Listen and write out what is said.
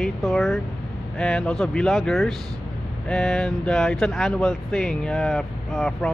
Creator and also vloggers, and it's an annual thing from.